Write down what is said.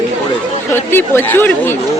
সত্যি প্রচুর ভিড়।